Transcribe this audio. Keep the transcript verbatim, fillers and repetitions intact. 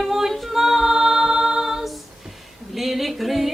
Нас білі крила.